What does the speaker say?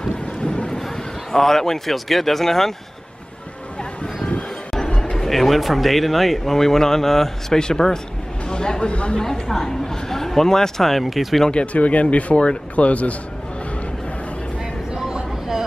Oh, that wind feels good, doesn't it, hun? It went from day to night when we went on Spaceship Earth. Well, that was one last time. One last time, in case we don't get to again before it closes.